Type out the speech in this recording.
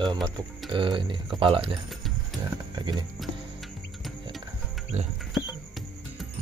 Matuk ini kepalanya ya, kayak gini ya. Nih.